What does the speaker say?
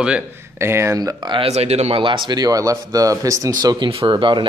Of it. And as I did in my last video, I left the piston soaking for about an